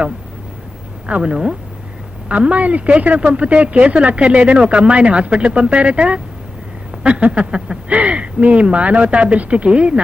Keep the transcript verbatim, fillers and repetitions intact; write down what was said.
అవును, అమ్మాయిని స్టేషన్కు పంపితే కేసులు అక్కర్లేదని ఒక అమ్మాయిని హాస్పిటల్కి పంపారట. మీ మానవతా దృష్టికి.